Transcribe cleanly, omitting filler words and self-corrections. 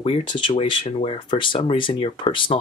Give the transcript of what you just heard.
Weird situation where for some reason your personal